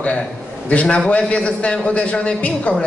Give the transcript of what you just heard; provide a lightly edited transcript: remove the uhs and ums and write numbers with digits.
Gdyż na WF-ie zostałem uderzony piłką.